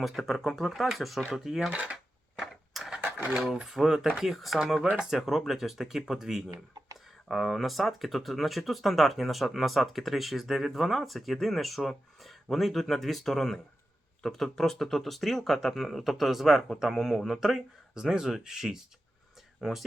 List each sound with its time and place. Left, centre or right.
0.0 s speech: centre
1.7 s speech: right
2.4 s vehicle: centre
3.3 s speech: centre
4.6 s speech: centre